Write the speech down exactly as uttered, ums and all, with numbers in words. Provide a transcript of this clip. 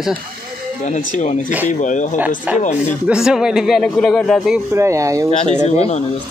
बिहान चाहिँ भनेपछि त्यही भयो, अब जस्तो के भन्ने। दोस्रो मैले बिहान कुरा गरिरहेको थिएँ कि पुरा यहाँ यो उस भइरहेको थियो। भने जस्तो।